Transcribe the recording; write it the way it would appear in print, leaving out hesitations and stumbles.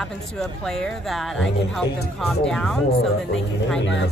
Happens to a player that I can help them calm down so then they can kind of